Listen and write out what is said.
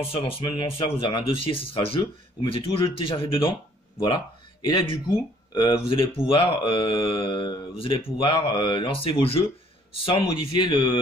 Dans ce menu lanceur, vous aurez un dossier, ce sera jeu. Vous mettez tous vos jeux téléchargés dedans, voilà. Et là, du coup, vous allez pouvoir lancer vos jeux sans modifier.